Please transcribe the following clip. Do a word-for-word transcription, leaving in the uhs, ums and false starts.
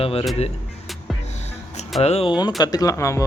வருது. அதாவது ஒவ்வொன்றும் கற்றுக்கலாம் நம்ம.